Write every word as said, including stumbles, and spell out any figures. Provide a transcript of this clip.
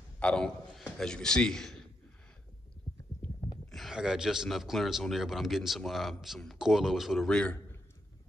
I don't, as you can see, I got just enough clearance on there, but I'm getting some, uh, some coilovers for the rear.